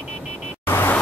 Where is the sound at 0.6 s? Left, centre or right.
Left.